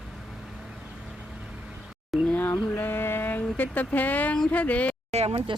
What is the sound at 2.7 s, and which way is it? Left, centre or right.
Speech, left.